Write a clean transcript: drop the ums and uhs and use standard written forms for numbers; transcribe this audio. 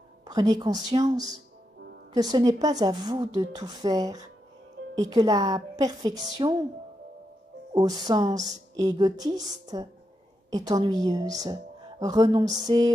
Prenez conscience que ce n'est pas à vous de tout faire et que la perfection, au sens égotiste, est ennuyeuse. Renoncez